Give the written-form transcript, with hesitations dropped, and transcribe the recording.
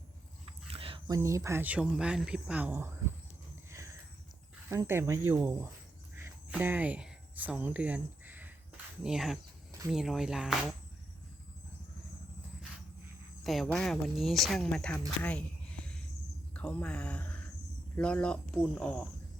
วันนี้พาชมบ้านพี่เปา ตั้งแต่มาอยู่ได้2 เดือน นี่ครับ มีรอยร้าว แต่ว่าวันนี้ช่างมาทำให้ เขามาเลาะปูนออก